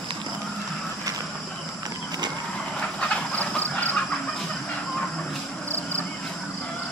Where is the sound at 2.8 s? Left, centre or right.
Centre.